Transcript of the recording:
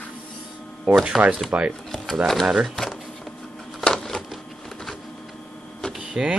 Or tries to bite, for that matter. Okay.